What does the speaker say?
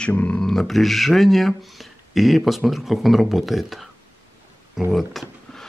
Напряжение и посмотрим, как он работает. Вот.